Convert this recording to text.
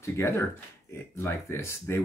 together like this. They